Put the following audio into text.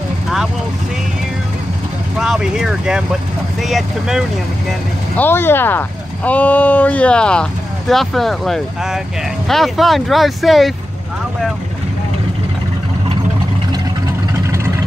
I will see you probably here again, but see you at Timonium again this year. Oh yeah. Oh yeah. Definitely. Okay. Have fun. Drive safe. I will.